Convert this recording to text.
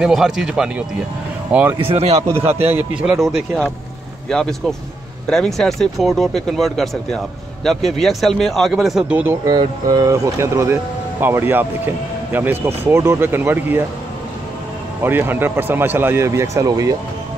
वो हर चीज़ जापानी होती है। और इसी तरह आपको दिखाते हैं, ये पीछे वाला डोर देखिए आप, ये आप इसको ड्राइविंग साइड से 4 डोर पे कन्वर्ट कर सकते हैं आप, जबकि VXL में आगे वाले से दो दो होते हैं दरवाजे पावर। ये आप देखें, ये हमने इसको 4 डोर पे कन्वर्ट किया है और ये 100% माशाल्लाह ये VXL हो गई है।